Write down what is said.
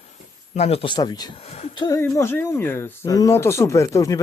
Namiot postawić. To i może i u mnie. No to super, to już nie.